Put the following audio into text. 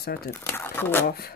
I have to pull off.